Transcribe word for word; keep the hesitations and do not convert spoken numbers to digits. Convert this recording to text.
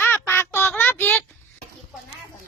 อ้าปากตอกรับอีก